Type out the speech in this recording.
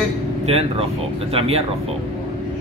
Tren rojo, el tranvía rojo.